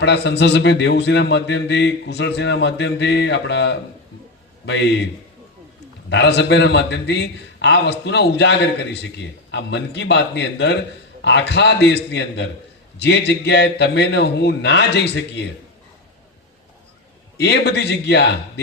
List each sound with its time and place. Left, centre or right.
0.0 s a man's voice: left
6.1 s a man's voice: left
17.3 s a man's voice: left